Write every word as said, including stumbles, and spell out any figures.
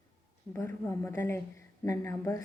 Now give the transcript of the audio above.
ಬರುವ ಮೊದಲೇ ನನ್ನ ಬಸ್.